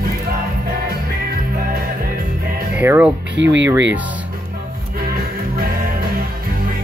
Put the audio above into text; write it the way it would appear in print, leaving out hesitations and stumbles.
Harold Pee Wee Reese.